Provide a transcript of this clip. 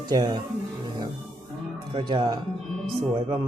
เจอนะครับ ก็จะสวยประมาณ